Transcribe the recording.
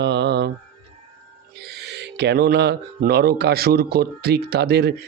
কেননা নরকাসুর কর্তৃক তাদের